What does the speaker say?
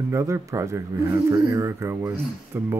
Another project we had for Erica was the